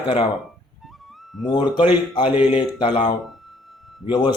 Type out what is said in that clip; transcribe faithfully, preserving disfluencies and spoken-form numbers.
करावा. मोडकळीस आलेले तलाव व्यवस्थित.